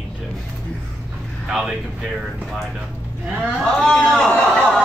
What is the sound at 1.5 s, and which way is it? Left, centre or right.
Speech, centre.